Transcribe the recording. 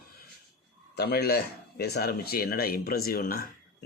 தமிழில் பேச ஆரம்பித்து என்னடா இம்ப்ரெசிவ்னா.